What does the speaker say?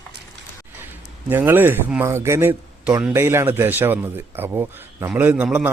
ഞങ്ങൾ മകന് തൊണ്ടയിലാണ് ദശ വന്നത്. അപ്പോൾ നമ്മളെ.